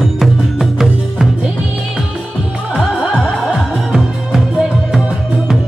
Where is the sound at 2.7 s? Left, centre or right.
Centre.